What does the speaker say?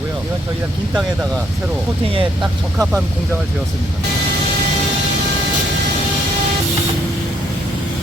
이건 저희가 빈 땅에다가 새로 코팅에 딱 적합한 공장을 지었습니다.